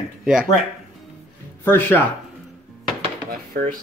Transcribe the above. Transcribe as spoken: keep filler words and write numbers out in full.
Yeah. Brett, first shot. My first.